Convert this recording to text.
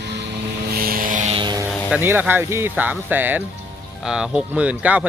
คันนี้ราคาอยู่ที่ 369,000